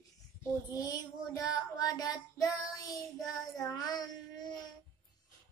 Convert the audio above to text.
Ujibu da'watad da'i idza da'an.